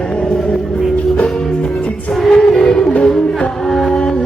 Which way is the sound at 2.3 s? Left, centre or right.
Centre.